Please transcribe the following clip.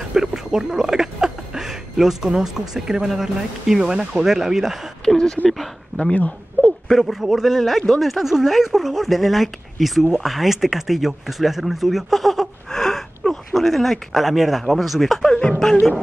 Pero por favor no lo hagan. Los conozco, sé que le van a dar like y me van a joder la vida. ¿Quién es esa tipa? Da miedo. Pero por favor denle like. ¿Dónde están sus likes? Por favor, denle like. Y subo a este castillo que solía hacer un estudio. No, no le den like. A la mierda, vamos a subir. Pali, pali.